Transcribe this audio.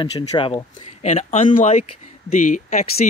Travel. And unlike the XE